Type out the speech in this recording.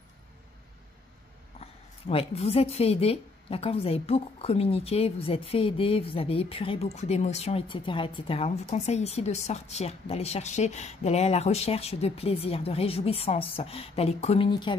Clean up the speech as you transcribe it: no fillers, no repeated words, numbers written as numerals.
Ouais, vous êtes fait aider, d'accord? Vous avez beaucoup communiqué, vous êtes fait aider, vous avez épuré beaucoup d'émotions, etc., etc. On vous conseille ici de sortir, d'aller chercher, d'aller à la recherche de plaisir, de réjouissance, d'aller communiquer.